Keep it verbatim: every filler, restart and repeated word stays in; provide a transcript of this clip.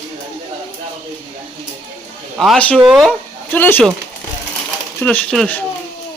আসো, চলে এসো, চলে এসো, চলে এসো।